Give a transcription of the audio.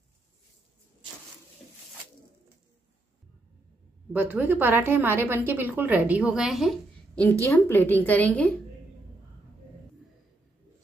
बथुए के पराठे हमारे बनके बिल्कुल रेडी हो गए हैं। इनकी हम प्लेटिंग करेंगे।